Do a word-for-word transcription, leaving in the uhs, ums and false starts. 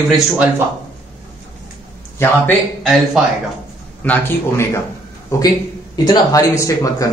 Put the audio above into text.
Raise to alpha, यहां पे alpha आएगा ना कि ओमेगा। ओके, इतना भारी मिस्टेक मत करना।